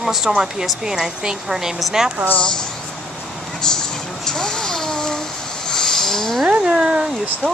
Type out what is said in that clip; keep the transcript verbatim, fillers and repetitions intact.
Someone stole my P S P and I think her name is Napo. You stole.